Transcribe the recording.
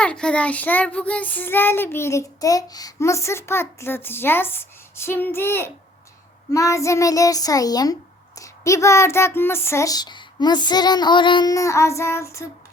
Arkadaşlar, bugün sizlerle birlikte mısır patlatacağız. Şimdi malzemeleri sayayım. Bir bardak mısır. Mısırın oranını azaltıp